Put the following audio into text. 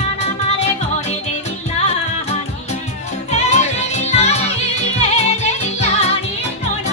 Mare core dei villani, e dei villani, e dei villani, e noi.